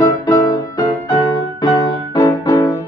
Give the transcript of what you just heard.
(no speech)